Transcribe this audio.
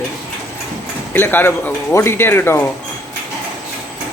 இல்லை, ஓட்டிக்கிட்டே இருக்கட்டும்.